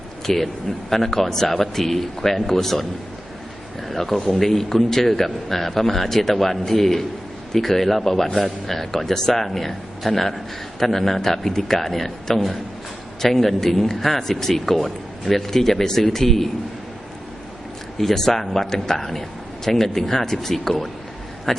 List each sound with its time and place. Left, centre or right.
0.3 s a man's voice: centre
3.8 s a man's voice: centre
17.9 s a man's voice: centre